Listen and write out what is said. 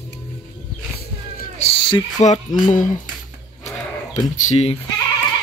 Sifatmu benci.